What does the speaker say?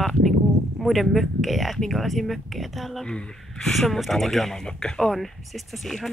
Niinku muiden mökkejä, että minkälaisia mökkejä täällä on. Se on musta täällä on hienoa mökkejä. On, siis tosi ihana.